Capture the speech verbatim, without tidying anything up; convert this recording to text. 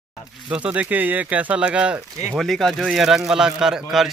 दोस्तों देखिए ये कैसा लगा होली का जो ये रंग वाला कर, कर।